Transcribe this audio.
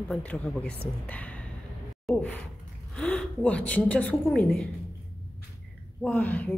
한번 들어가 보겠습니다. 오, 와, 진짜 소금이네. 와, 여기.